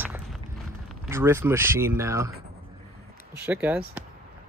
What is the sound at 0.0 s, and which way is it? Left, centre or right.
Walk, centre.